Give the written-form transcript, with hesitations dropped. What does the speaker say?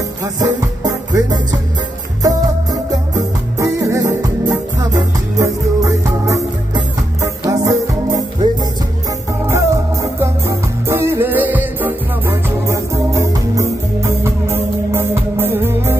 I said, when it oh, feeling, how much you was doing. I said, when it oh, feeling, how much you was doing.